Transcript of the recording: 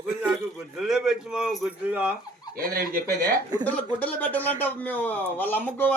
నాకు గుడ్డలే పెట్టి మామ గుడ్డలా. ఏంది నేను చెప్పేది? గుడ్డలు గుడ్డలు పెట్టాలంటే మేము వాళ్ళు అమ్ముకోవాలి.